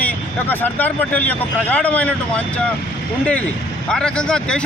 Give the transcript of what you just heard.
యొక్క సర్దార్ పటేల్ యొక్క ప్రగాఢమైనటువంటి వాంఛ ఉండేది. ఆ రకంగా దేశ.